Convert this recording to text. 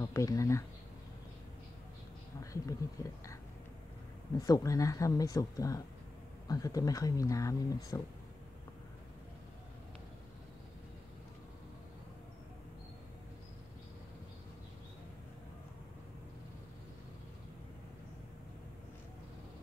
เป็นแล้วนะ ขึ้นไปนิดเดียว มันสุกแล้วนะถ้าไม่สุกก็ มันก็จะไม่ค่อยมีน้ำนี่มันสุก